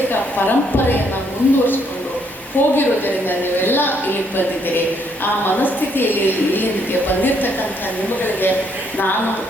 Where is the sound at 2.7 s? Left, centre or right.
Left.